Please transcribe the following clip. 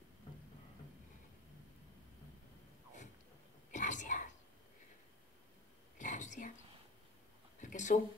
Gràcies. Gràcies. Perquè sou